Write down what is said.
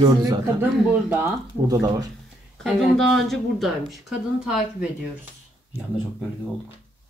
Gördü zaten. Kadın burada. Burada da var. Kadın daha önce buradaymış. Kadını takip ediyoruz. Bir anda çok bölge olduk.